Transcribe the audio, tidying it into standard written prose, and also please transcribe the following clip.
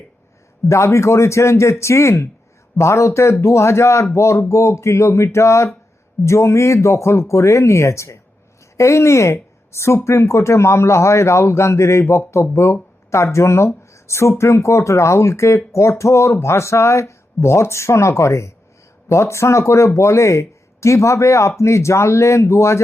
দাবি করেছিলেন যে চীন ভারতের 2000 বর্গ কিলোমিটার জমি দখল করে নিয়েছে। এই নিয়ে সুপ্রিম কোর্টে মামলা হয় রাহুল গান্ধীর এই বক্তব্য তার জন্য। সুপ্রিম কোর্ট রাহুলকে কঠোর ভাষায় ভর্ৎসনা করে বলে, কিভাবে আপনি জানলেন 2000